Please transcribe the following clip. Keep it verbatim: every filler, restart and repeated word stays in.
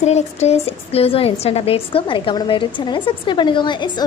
Serial express exclusive and instant அப்டேட்ஸ்க்கு மறக்காம நம்ம YouTube சேனலை சப்ஸ்கிரைப் பண்ணிக்கோங்க. எஸ்.